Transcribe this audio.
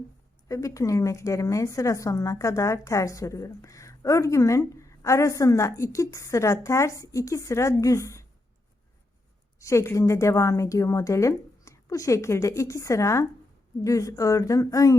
Ve bütün ilmeklerimi sıra sonuna kadar ters örüyorum. Örgümün arasında 2 sıra ters, 2 sıra düz şeklinde devam ediyor modelim. Bu şekilde 2 sıra düz ördüm. Ön